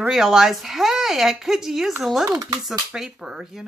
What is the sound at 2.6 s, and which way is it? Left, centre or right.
Speech, centre.